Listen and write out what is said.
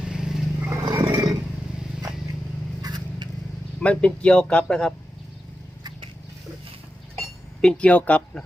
มันเป็นเกลียวกลับนะครับ เป็นเกลียวกลับนะ